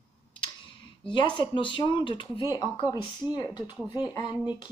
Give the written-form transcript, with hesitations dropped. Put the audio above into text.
Il y a cette notion de trouver, encore ici, de trouver un équilibre.